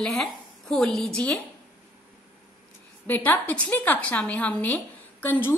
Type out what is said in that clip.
है, खोल लीजिए। बेटा, पिछली कक्षा में हमने कंजूस।